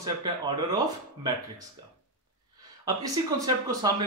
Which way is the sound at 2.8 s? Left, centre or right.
Centre.